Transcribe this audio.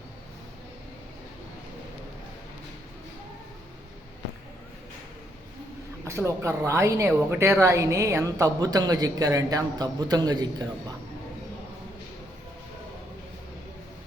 అసలు ఒక రాయినే, ఒకటే రాయిని ఎంత అద్భుతంగా చెక్కారంటే అంత అద్భుతంగా చెక్కారబ్బా.